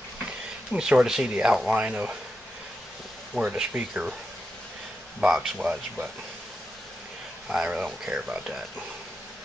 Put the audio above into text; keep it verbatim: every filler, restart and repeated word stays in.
You can sort of see the outline of where the speaker box was, but I really don't care about that.